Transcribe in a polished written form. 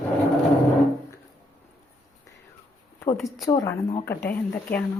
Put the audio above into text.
പൊതിച്ചോറാണ്. നോക്കട്ടെ എന്തൊക്കെയാണ്.